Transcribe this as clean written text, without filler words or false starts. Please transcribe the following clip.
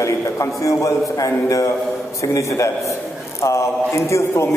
The consumables and signature tabs. Intuos Pro.